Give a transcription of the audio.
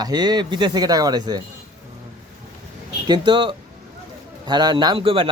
হে বিদেশ থেকে টাকা পাঠাইছে, কিন্তু হ্যাঁ নাম কইবা।